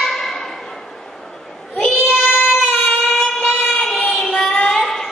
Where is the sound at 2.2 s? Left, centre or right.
Left.